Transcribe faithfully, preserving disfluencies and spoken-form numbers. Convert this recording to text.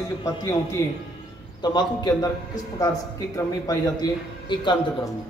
जो पत्तियां होती हैं तंबाकू के अंदर किस प्रकार के क्रम में पाई जाती है? एकांत क्रम में।